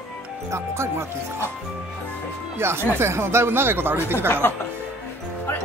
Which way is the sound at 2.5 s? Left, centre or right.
Right.